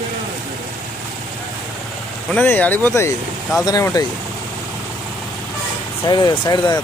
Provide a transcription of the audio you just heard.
ఉండని అడిగిపోతాయి, కాలుతూనే ఉంటాయి. Side side.